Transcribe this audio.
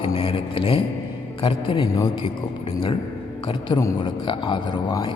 நேரத்தில் கர்த்தரை நோக்கி கூப்பிடுங்கள். கர்த்தர் உங்களுக்கு ஆதரவாய்.